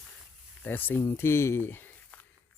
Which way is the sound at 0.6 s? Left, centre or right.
Left.